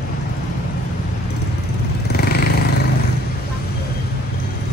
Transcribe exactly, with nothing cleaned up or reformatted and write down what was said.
(no speech)